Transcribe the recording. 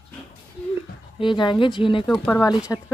ये जाएंगे जीने के ऊपर वाली छत पे।